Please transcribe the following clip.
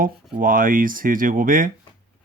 y 세제곱에.